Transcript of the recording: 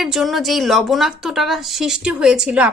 জন্য যেই লবণাক্ততা সৃষ্টি হয়েছিল।